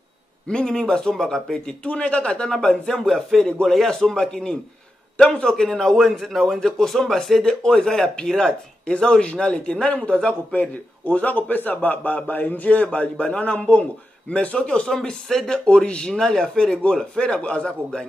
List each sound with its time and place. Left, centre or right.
0.5 s speech: centre
1.9 s a man's voice: left
3.0 s a man's voice: centre; by 15.0 s left
15.0 s speech: centre
16.7 s a man's voice: left